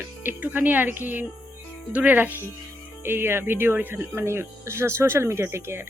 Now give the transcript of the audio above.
একটুখানি আর কি দূরে রাখি এই ভিডিও এখানে, মানে সোশ্যাল মিডিয়া থেকে আর।